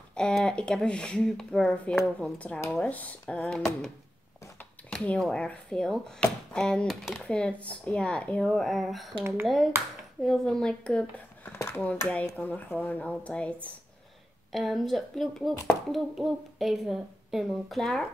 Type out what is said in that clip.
Ik heb er super veel van trouwens. Heel erg veel. En ik vind het, ja, heel erg leuk. Heel veel make-up. Want ja, je kan er gewoon altijd zo ploep, ploep, ploep, ploep. Even en dan klaar.